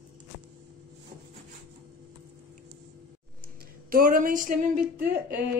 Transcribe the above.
Doğrama işlemim bitti.